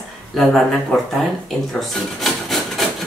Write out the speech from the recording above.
Las van a cortar en trocitos.